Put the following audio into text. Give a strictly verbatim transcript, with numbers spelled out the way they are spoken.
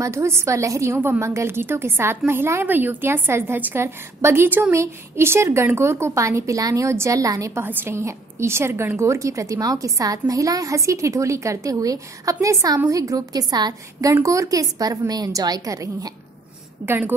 मधुर स्वलहरियों व मंगल गीतों के साथ महिलाएं व युवतियां सज धज कर बगीचों में ईशर गणगौर को पानी पिलाने और जल लाने पहुंच रही हैं। ईशर गणगौर की प्रतिमाओं के साथ महिलाएं हंसी ठिठोली करते हुए अपने सामूहिक ग्रुप के साथ गणगौर के इस पर्व में एंजॉय कर रही हैं। गणगौर।